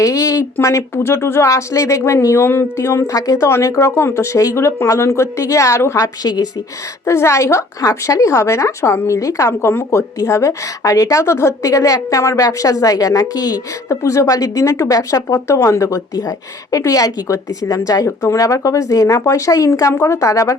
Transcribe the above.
এই মানে পুজো টুজো আসলেই দেখবেন নিয়ম টিয়ম থাকে তো অনেক রকম, তো সেইগুলো পালন করতে গিয়ে আরও হাঁপসে গেছি। তো যাই হোক, হাঁপসালি হবে না, সব মিলিয়ে কামকর্ম করতে হবে। আর এটাও তো ধরতে গেলে একটা আমার ব্যবসার জায়গা নাকি, তো পুজো পালির দিন একটু ব্যবসাপত্র বন্ধ করতে হয়, একটু আর কি করতেছিলাম। যাই হোক, তোমরা আবার কবে যে না পয়সা ইনকাম করো তার আবার।